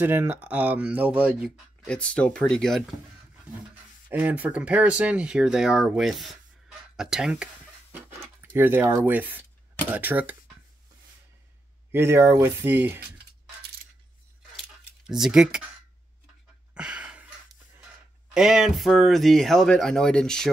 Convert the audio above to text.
It in Nova, it's still pretty good. And for comparison, here they are with a tank. Here they are with a truck. Here they are with the Zgik. And for the hell of it, I know I didn't show